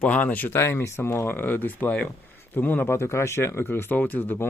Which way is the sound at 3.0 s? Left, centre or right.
Left.